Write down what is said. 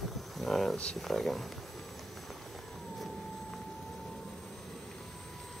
Alright, let's see if I can.